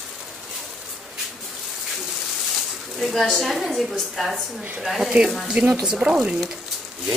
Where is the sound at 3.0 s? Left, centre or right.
Centre.